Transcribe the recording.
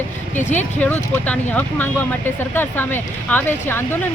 કે જે ખેડૂત પોતાની હક માંગવા માટે સરકાર સામે આવે છે, આંદોલન.